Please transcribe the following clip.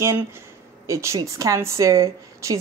Skin, it treats cancer, treats